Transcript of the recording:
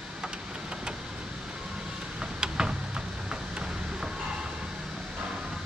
(no speech)